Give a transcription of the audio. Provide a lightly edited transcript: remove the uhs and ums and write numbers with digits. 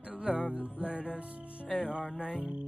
The love that let us say our name.